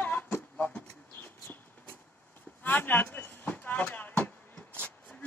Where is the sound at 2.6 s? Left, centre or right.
Left.